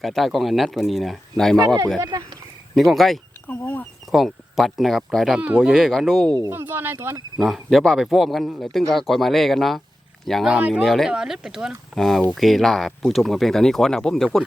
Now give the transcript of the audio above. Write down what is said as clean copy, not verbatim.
กระต่ายกองอันนัดวันนี้นะนายมาว่าเปิด นี่ของใคร ของผมอ่ะ ของปัดนะครับได้ตามตัวเยอะๆกันดู ผมซ่อนในตัวนะ เนาะเดี๋ยวป้าไปฟ้อมกันแล้วตึงก็ก่อยมาเล่กันนะอย่างงามอยู่แล้วแหละ แต่ว่าลึดไปตัวนะ โอเคล่าผู้ชมกันเพียงแต่นี้ก่อนนะผมเดี๋ยวคน